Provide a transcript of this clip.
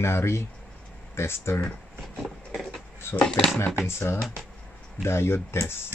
Ordinary tester. So, i-test natin sa diode test.